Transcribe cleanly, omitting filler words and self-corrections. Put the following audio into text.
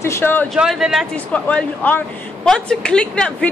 To show, join the Natty Squad while you are. Want to click that video.